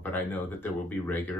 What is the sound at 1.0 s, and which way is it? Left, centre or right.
Speech, centre.